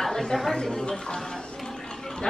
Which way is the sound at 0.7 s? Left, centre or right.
Left.